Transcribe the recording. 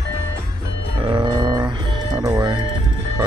How do I?